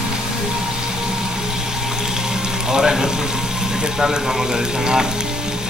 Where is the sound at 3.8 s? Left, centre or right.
Centre.